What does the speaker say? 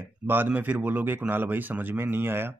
बाद में फिर बोलोगे कुणाल भाई समझ में नहीं आया।